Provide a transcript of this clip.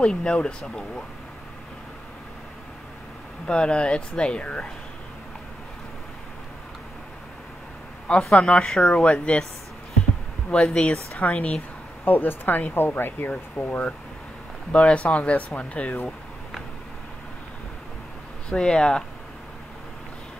Noticeable, but it's there. Also, I'm not sure what this tiny hole right here is for, but it's on this one too. So yeah.